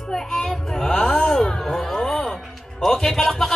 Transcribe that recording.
Forever. Wow! Oo. Okay, palakpakan.